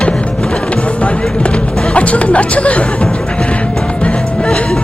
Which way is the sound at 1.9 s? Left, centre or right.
Left.